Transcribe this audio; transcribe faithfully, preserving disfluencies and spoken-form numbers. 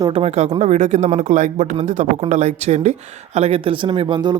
చూడటమే కాకుండా వీడియో కింద మనకు లైక్ బటన్ ఉంది, తప్పకుండా లైక్ చేయండి. అలాగే తెలిసిన మీ బంధువులు.